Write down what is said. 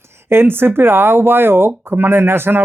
এনসিপির আহ্বায়ক মানে ন্যাশনাল